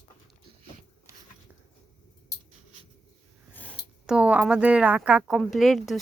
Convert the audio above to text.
তো আমাদের আঁকা কমপ্লিট।